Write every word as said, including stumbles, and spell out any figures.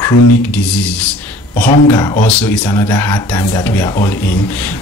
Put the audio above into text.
Chronic diseases. Hunger also is another hard time that we are all in.